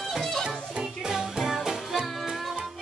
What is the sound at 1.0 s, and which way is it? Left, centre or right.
Music, centre.